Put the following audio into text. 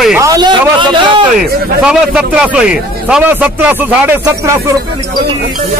1725, 1725, 1725, 1750 रुपये लिखो जी।